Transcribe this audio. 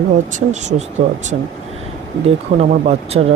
আছেন, সুস্থ আছেন। দেখুন আমার বাচ্চারা।